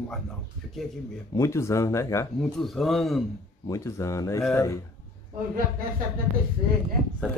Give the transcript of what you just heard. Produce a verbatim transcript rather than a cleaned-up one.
Mais não, fiquei aqui mesmo. Muitos anos, né? Já? Muitos anos. Muitos anos, é isso aí. Hoje já tem setenta e seis, né?